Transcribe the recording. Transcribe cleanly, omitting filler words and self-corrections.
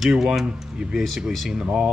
Do one, you've basically seen them all.